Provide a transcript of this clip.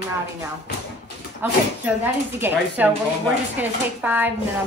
Rowdy now. Okay, so that is the gate. So we're just gonna take 5 and then I'll